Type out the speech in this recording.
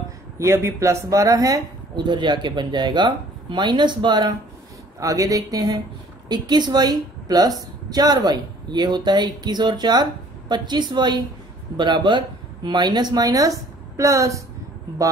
ये अभी प्लस 12 है, उधर जाके बन जाएगा माइनस 12। आगे देखते हैं, 21y plus 4y, ये होता है 21 और 4 25y बराबर minus minus plus.